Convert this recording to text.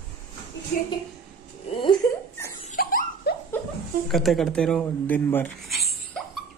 करते करते रहो दिन भर।